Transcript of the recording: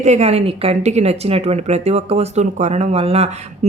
అయితే కానీ నీ కంటికి నచ్చినటువంటి ప్రతి ఒక్క వస్తువును కొనడం వలన.